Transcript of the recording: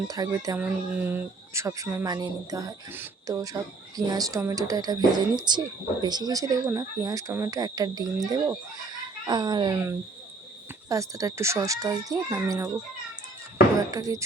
থাকবে তেমন সবসময় মানিয়ে নিতে হয়। তো সব পেঁয়াজ টমেটোটা এটা ভেজে নিচ্ছি, বেশি কিছু দেবো না, পেঁয়াজ টমেটো একটা ডিম দেবো, আর পাস্তাটা একটু সস টস দিয়ে নামিয়ে নেবো। খুব একটা কিছু।